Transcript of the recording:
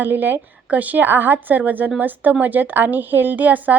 झालेली आहे. कसे आहात सर्वजण? मस्त मजेत आणि हेल्दी असाल.